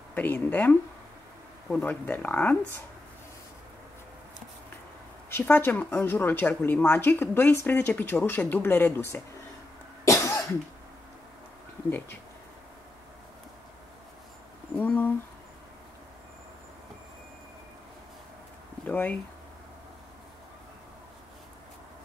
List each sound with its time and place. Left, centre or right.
0.1 s a woman's voice: left
5.4 s a woman's voice: left
10.0 s cough: left
14.8 s a woman's voice: left
18.9 s speech: left